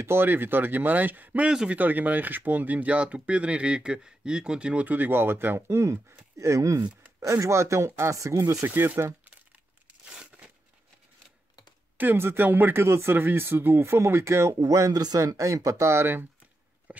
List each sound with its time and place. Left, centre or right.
0.0 s speech: right
1.5 s speech: centre
1.8 s speech: right
5.8 s speech: right
8.6 s speech: right
10.0 s a sound: centre
12.0 s speech: right
14.9 s a man's voice: right
15.2 s speech: right